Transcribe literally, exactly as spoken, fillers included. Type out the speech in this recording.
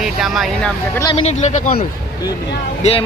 Minute આમાં ઇનામ છે. કેટલા મિનિટ લટકવાનું? બે.